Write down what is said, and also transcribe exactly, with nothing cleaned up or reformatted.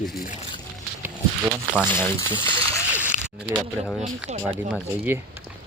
જો, પાણી આવી ગયું. ફાઇનલી આપણે હવે વાડીમાં જઈએ.